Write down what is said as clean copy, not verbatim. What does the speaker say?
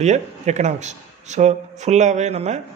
Economics. So ஃபுல்லாகவே நம்ம.